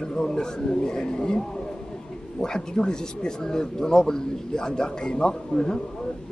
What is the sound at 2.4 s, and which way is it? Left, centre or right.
A man's voice, centre.